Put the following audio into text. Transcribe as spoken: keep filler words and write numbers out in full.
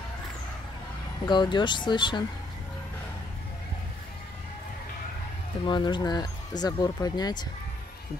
Галдеж слышен. Думаю, нужно забор поднять.